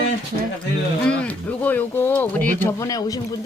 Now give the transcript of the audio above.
요거 우리 저번에 오신 분들.